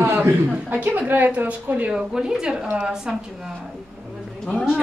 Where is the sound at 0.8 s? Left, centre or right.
Right.